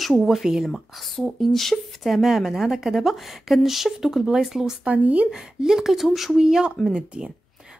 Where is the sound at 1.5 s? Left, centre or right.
Centre.